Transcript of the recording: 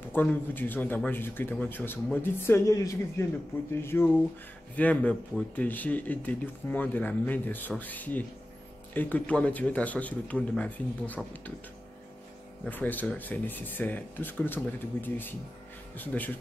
Pourquoi nous vous disons d'avoir Jésus-Christ dans votre vie en ce moment? Dites: Seigneur Jésus-Christ, viens me protéger, oh. Viens me protéger et délivre-moi de la main des sorciers. Et que toi-même tu viennes t'asseoir sur le trône de ma vie une bonne fois pour toutes. Mes frères et sœurs, c'est nécessaire. Tout ce que nous sommes en train de vous dire ici, ce sont des choses.